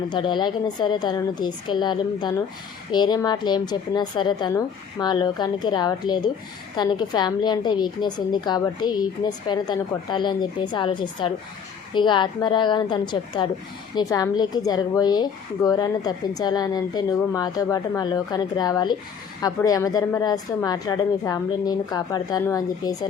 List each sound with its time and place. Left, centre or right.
0.1 s a woman's voice: centre